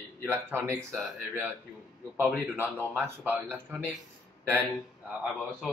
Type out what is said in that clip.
Electronics area, you probably do not know much about electronics. Then I will also